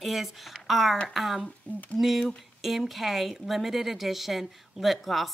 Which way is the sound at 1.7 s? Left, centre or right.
Left.